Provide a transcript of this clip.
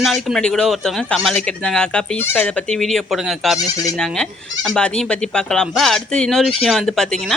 நாளைக்கு முன்னாடி கூட ஒருத்தவங்க கமலை கேட்டிருந்தாங்க, அக்கா ப்ளீஸ்க்கா இதை பற்றி வீடியோ போடுங்க அக்கா அப்படின்னு சொல்லியிருந்தாங்க. நம்ம அதையும் பற்றி பார்க்கலாம்ப்பா. அடுத்து இன்னொரு விஷயம் வந்து பார்த்திங்கன்னா,